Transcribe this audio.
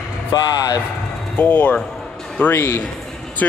5, 4, 3, 2.